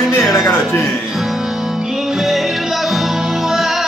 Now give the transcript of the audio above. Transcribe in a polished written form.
Primeira, garotinho. No meio da rua.